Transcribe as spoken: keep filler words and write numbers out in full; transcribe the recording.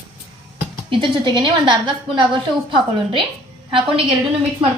ಇದ್ರ ಜೊತೆಗೇನೆ ಒಂದು ಅರ್ಧ ಸ್ಪೂನ್ ಆಗೋಷ್ಟು ಉಪ್ಪು ಹಾಕೊಳ್ಳೋಣ್ರಿ. ಹಾಕೊಂಡು ಈಗ ಎರಡನ್ನೂ ಮಿಕ್ಸ್.